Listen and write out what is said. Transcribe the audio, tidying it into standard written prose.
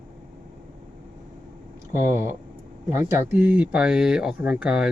ก็ หลังจากที่ไปออกกำลังกาย